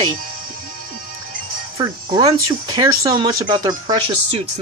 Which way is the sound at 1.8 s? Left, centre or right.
Centre.